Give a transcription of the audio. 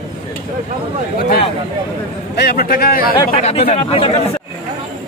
এই আপনার টাকা।